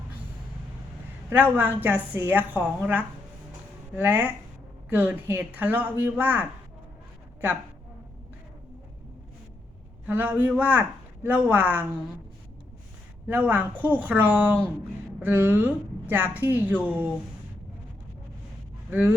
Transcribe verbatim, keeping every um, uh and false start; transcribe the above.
ระวังจะเสียของรัก และเกิดเหตุทะเลาะวิวาท กับ ทะเลาะวิวาทระหว่าง ระหว่างคู่ครอง หรือจากที่อยู่ หรือ